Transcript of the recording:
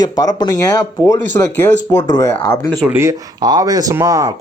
பரப்புனீங்க போலீஸில் கேஸ் போட்டுருவேன் அப்படின்னு சொல்லி ஆவேசமாக.